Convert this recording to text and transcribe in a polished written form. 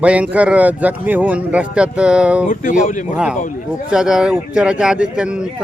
भयंकर जखमी होऊन रस्त्यात मृत्यू पावले, मृत्यू पावले. उपचाराच्या आधीच त्यांचा.